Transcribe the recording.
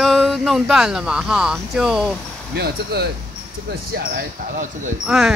都弄断了嘛，哈，就没有这个下来打到这个。哎。